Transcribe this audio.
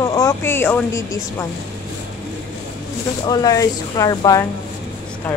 Okay, only this one. Because all are scarban.